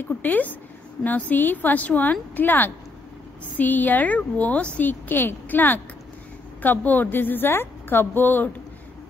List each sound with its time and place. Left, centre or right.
0.0 s a woman's voice: left